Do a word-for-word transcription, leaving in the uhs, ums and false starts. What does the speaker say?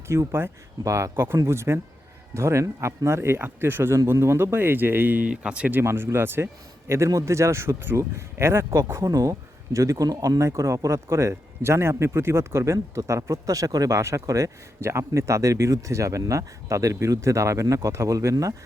কী উপায় বা কখন বুঝবেন? ধরেন আপনার এই আত্মীয় স্বজন, বন্ধুবান্ধব বা এই যে এই কাছের যে মানুষগুলো আছে, এদের মধ্যে যারা শত্রু, এরা কখনো যদি কোনো অন্যায় করে, অপরাধ করে, জানে আপনি প্রতিবাদ করবেন, তো তারা প্রত্যাশা করে বা আশা করে যে আপনি তাদের বিরুদ্ধে যাবেন না, তাদের বিরুদ্ধে দাঁড়াবেন না, কথা বলবেন না।